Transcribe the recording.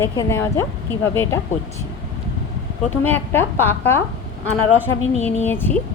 দেখে নেওয়া যাক কীভাবে এটা করছি। প্রথমে একটা পাকা আনারস আমি নিয়ে নিয়েছি।